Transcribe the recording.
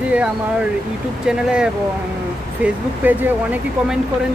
আমার ইউটিউব চ্যানেলে এবং ফেসবুক পেজে অনেকেই কমেন্ট করেন।